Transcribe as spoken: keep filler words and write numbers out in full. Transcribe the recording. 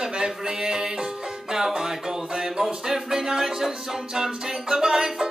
Of every age. Now I go there most every night and sometimes take the wife.